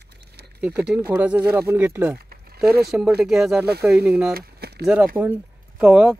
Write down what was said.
हे कठीण खोडाचं जर आपण घेतलं तर 100% ह्या झाडाला कळी निघणार. जर आपण कवळा.